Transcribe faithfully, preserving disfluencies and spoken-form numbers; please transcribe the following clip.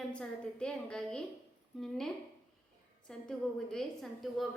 ಅನ್ಸಾಕತ್ತೈತಿ. ಹಂಗಾಗಿ ನಿನ್ನೆ ಸಂತಿಗೆ ಹೋಗಿದ್ವಿ. ಸಂತಿಗೆ ಹೋಗಿ.